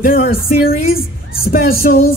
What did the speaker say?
There are series, specials.